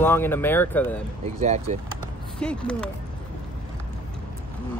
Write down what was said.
Belong in America then. Exactly. Sigma.